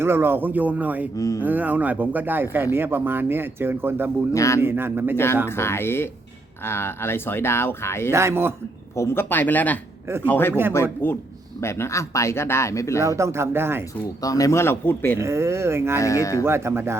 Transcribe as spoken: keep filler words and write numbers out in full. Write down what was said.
หล่อๆของโยมหน่อย อืม เออเอาหน่อยผมก็ได้แค่เนี้ยประมาณเนี้ยเชิญคนทำบุญนู่น งาน นี่นั่นมันไม่ใช่ งาน ทางผม ขายอ่าอะไรสอยดาวขาย ได้หมด ผมก็ไปไปแล้วนะ เออ เขาให้ผมไป ได้หมด พูดแบบนั้นอ่ะไปก็ได้ไม่เป็นไร เราต้องทำได้ ถูกต้องในเมื่อเราพูดเป็น เอองานอย่างนี้ถือว่าธรรมดา